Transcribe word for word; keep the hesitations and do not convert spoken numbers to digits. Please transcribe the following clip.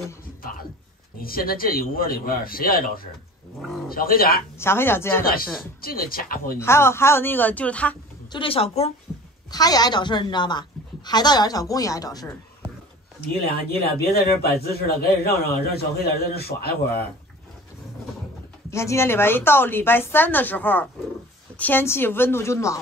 大的，你现在这一窝里边谁爱找事？小黑点儿，小黑点最爱找事。这个家伙，你还有还有那个就是他，就这小公，他也爱找事儿，你知道吗？海盗眼小公也爱找事儿。你俩你俩别在这摆姿势了，赶紧让让，让小黑点在这耍一会儿。你看今天礼拜一到礼拜三的时候，天气温度就暖。